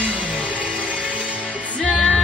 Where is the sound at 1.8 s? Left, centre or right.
Centre.